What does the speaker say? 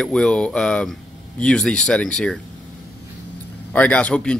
It will use these settings here. All right, guys, hope you